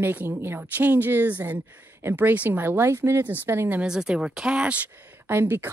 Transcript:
Making, you know, changes and embracing my life minutes and spending them as if they were cash. I'm becoming